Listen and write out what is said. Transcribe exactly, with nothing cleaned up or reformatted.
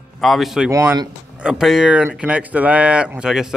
Obviously one up here and it connects to that, which I guess